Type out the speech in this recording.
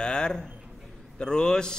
Terus.